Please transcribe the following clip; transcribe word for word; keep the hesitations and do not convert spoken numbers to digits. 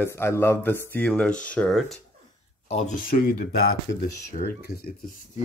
I love the Steelers shirt. I'll just show you the back of the shirt because it's a Steelers.